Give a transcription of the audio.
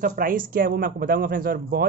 उसका प्राइस क्या है वो मैं आपको बताऊंगा फ्रेंड्स। और बहुत